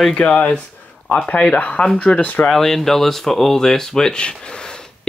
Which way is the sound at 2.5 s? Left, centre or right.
Centre.